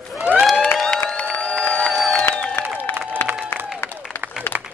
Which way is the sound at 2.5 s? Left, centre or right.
Left.